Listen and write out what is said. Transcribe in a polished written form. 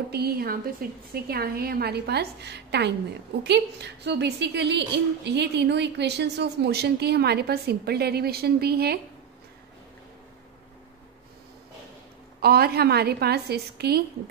T यहाँ पे फिर से क्या है हमारे पास, टाइम है। Okay, so basically इन ये तीनों equations of motion की हमारे पास सिंपल डेरिवेशन भी है और हमारे पास इसकी